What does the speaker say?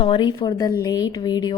Sorry for the late video.